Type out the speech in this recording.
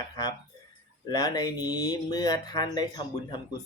ครับ แล้วในนี้เมื่อท่านได้ทำบุญทำกุ